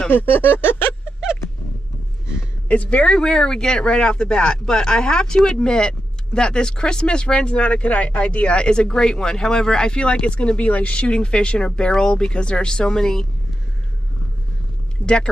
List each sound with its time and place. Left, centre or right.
0.1 s speech: left
2.7 s speech: left; by 13.3 s centre
15.0 s a woman's voice: left